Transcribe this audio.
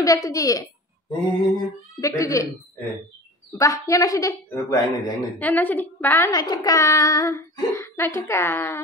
Bag tudi. Bag tudi. Bah, yang nasi di. Yang nasi di. Yang nasi di. Ba, naithokha. Naithokha.